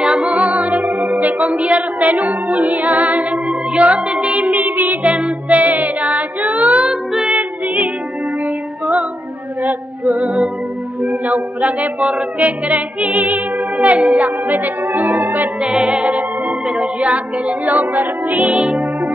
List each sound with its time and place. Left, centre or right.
0.0 s music: right
0.4 s music: right
4.6 s music: right
5.0 s child singing: right
7.2 s music: right
9.6 s music: right
11.2 s music: right
15.6 s music: right
16.1 s music: right
16.6 s music: right
17.0 s music: right
18.5 s music: right